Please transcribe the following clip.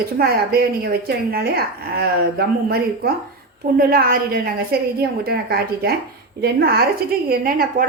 சும்மா அப்படியே நீங்கள் வச்சிங்கனாலே கம்மு மாதிரி இருக்கும், புண்ணுலாம் ஆறிடும். நாங்கள் சரி, இதையும் உங்கள்கிட்ட நான் காட்டிட்டேன். இதை என்ன அரைச்சிட்டு என்னென்ன போட.